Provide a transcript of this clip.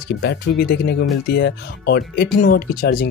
की बैटरी भी देखने को मिलती है और 18 वाट की चार्जिंग।